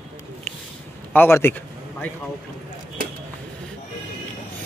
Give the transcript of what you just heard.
आओ कार्तिक। भाई खाओ।